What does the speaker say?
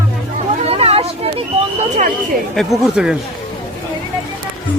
গন্ধ ছাড়ছে। এই পুকুর থেকে।